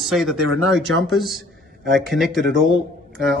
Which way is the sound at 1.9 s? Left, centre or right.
Centre.